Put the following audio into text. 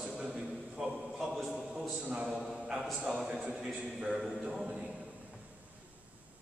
Subsequently published the post-synodal Apostolic Exhortation Verbum Domini.